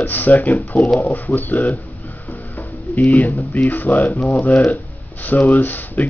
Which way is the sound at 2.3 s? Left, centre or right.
Left.